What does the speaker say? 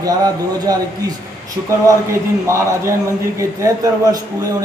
11/2021 शुक्रवार के दिन मां राजायण मंदिर के 73 वर्ष पूरे होने।